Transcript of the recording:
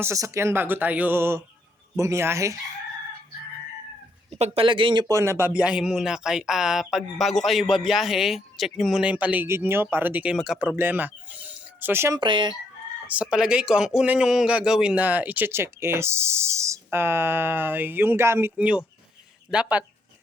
Sasakyan bago tayo bumiyahe. Ipagpalagay nyo po na babiyahe muna kay pag bago kayo babiyahe, check nyo muna yung paligid nyo para di kayo magka-problema. So syempre, sa palagay ko, ang una nyong gagawin na i-check is yung gamit nyo. Dapat